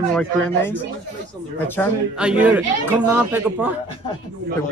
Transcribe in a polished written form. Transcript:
My Korean name? 해찬? 아, you 겁나 배고파?